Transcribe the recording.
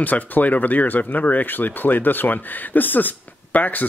I've played over the years. I've never actually played this one. This box is